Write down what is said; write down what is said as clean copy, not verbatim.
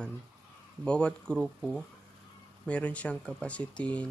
Bawat grupo, meron siyang capacity.